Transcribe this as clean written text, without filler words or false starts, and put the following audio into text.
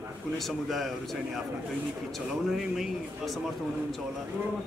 कुनै समुदायहरू चाहिँ नि आफ्नो दैनिकी चलाउनैमै असमर्थ हुनुहुन्छ होला।